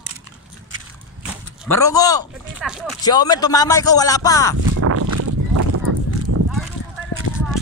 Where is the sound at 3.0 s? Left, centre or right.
Centre.